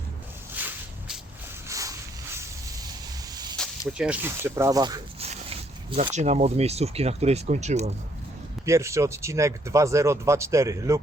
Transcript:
Po ciężkich przeprawach zaczynam od miejscówki, na której skończyłem. Pierwszy odcinek 2024. Look.